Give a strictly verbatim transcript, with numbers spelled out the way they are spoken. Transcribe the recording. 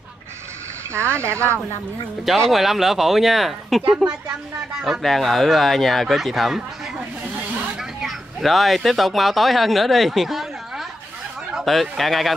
Đó, đẹp không? Cho Út mười lăm lựa phụ nha. Út đang ở nhà của chị Thẩm. Rồi tiếp tục màu tối hơn nữa đi. Từ càng ngày càng.